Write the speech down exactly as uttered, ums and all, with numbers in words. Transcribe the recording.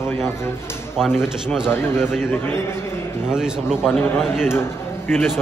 यहाँ से पानी का चश्मा जारी हो गया था। ये देखिए यहाँ से सब लोग पानी भर रहे हैं। ये जो पीले।